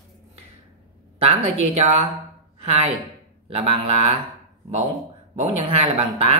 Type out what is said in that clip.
8 ta chia cho 2 là bằng là 4, 4 nhân 2 là bằng 8.